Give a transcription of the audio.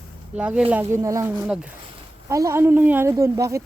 Lagi-lagi na lang ala, ano nangyari doon? Bakit?